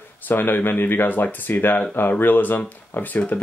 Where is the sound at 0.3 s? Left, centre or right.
Left.